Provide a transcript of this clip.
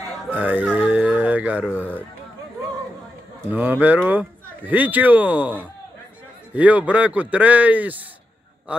Aí, garoto. Número 21. Rio Branco 3.